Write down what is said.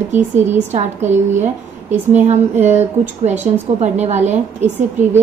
की series start करी हुई है। इसमें हम कुछ क्वेश्चंस को पढ़ने वाले हैं। इससे प्रीवियस।